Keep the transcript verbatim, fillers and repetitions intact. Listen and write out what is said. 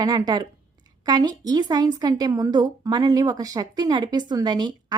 అని అంటారు. కానీ ఈ సైన్స్ కంటే ముందు మనల్ని ఒక శక్తి నడిపిస్తుందని.